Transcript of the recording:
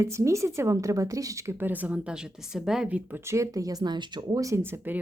Місяця вам треба трішечки перезавантажити себе, відпочити. Я знаю, що осінь — це період.